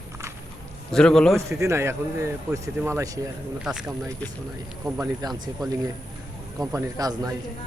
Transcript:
জোরে বলো। পরিস্থিতি নাই এখন, যে পরিস্থিতি মালয়েশিয়ার কোনো কাজ কাম নাই, কিছু নাই। কোম্পানিতে আনছে কলিংয়ে, কোম্পানির কাজ নাই।